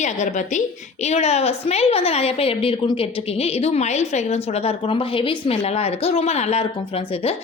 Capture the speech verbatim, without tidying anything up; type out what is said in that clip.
அகர்பத்தி. இதோட ஸ்மெல் வந்து நிறைய பேர் எப்படி இருக்கும்னு கேட்டிருக்கீங்க. இதுவும் மைல்ட் ஃப்ரேக்ரன்ஸோட தான் இருக்கும். ரொம்ப ஹெவி ஸ்மெல்லெல்லாம் இருக்குது. ரொம்ப நல்லா இருக்கும் ஃப்ரெண்ட்ஸ் இது.